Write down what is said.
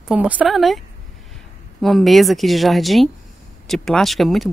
Vou mostrar, né? Uma mesa aqui de jardim, de plástico, é muito